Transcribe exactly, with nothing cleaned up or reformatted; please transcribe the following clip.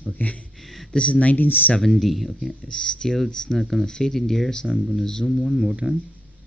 Okay, this is nineteen seventy. Okay, still it's not gonna fit in there, so I'm gonna zoom one more time.